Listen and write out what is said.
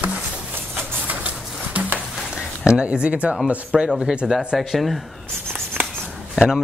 And as you can tell, I'm gonna spray it over here to that section. And I'm